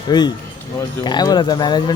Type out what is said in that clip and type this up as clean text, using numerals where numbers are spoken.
काय बोलायचं मॅनेजमेंट.